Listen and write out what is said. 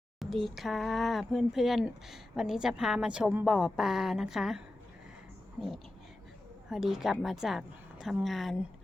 ดีค่ะเพื่อนๆ วันนี้จะพามาชมบ่อปลานะคะ นี่ พอดีกลับมาจากทำงาน